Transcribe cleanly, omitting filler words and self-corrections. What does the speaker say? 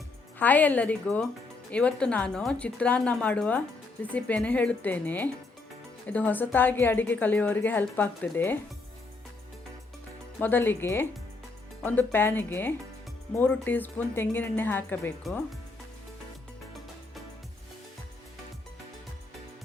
Hi ಎಲ್ಲರಿಗೂ, ಇವತ್ತು ನಾನು ಚಿತ್ರಾನ್ನ ಮಾಡುವ ರೆಸಿಪಿಯನ್ನು ಹೇಳುತ್ತೇನೆ. ಇದು ಹೊಸತಾಗಿ ಅಡಿಗೆ ಕಲಿಯುವವರಿಗೆ ಹೆಲ್ಪ್ ಆಗ್ತದೆ. ಮೊದಲಿಗೆ ಒಂದು ಪ್ಯಾನಿಗೆ 3 ಟೀ ಸ್ಪೂನ್ ತೆಂಗಿನೆಣ್ಣೆ ಹಾಕಬೇಕು.